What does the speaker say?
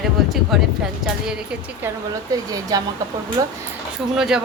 বলছি ঘরে ফ্যান চালিয়ে রেখেছি কেন বলো তো, এই যে জামা কাপড়গুলো শুকনো।